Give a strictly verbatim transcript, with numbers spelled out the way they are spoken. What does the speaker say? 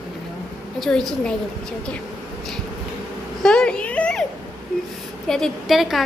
ഞാൻ ചോദിച്ചിട്ടുണ്ടായിരുന്നു, ചോദിക്കാം. അത് ഇത്ര.